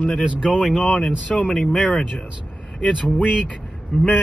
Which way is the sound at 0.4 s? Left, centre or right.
Right.